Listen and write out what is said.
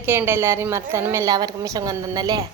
എന്തൊക്കെയുണ്ട് എല്ലാവരും വർത്താനം? എല്ലാവർക്കും സുഖം തന്നല്ലേ?